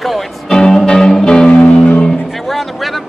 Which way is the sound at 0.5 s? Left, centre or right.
Centre.